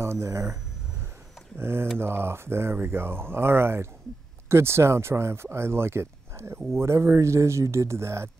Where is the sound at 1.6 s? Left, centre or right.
Right.